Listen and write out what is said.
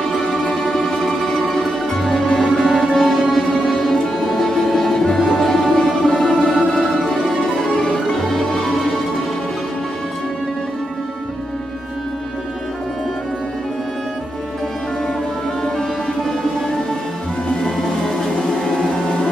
(no speech)